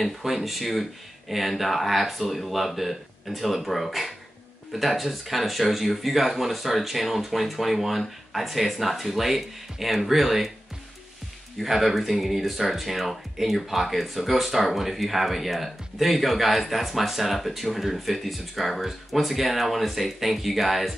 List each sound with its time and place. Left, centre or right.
0.2 s speech: centre
11.6 s speech: centre